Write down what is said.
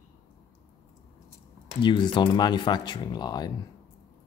Use it on the manufacturing line.